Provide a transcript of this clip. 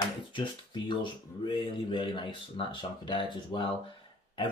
And it just feels really, really nice. And that's chamfered edge as well.